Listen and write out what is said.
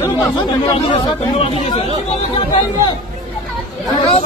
તમે વાગી જશો, તમે વાગી જશો.